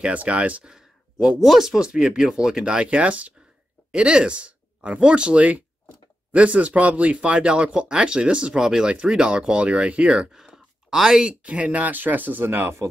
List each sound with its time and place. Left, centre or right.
0.0 s speech: right
0.7 s a sound: centre
1.4 s speech: centre
1.8 s speech: centre
11.4 s speech: right